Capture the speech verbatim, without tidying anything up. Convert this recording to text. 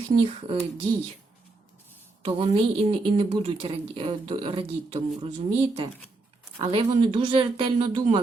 Їхніх е, дій, то вони і не, і не будуть раді- е, до- радіти тому, розумієте? Але вони дуже ретельно думали.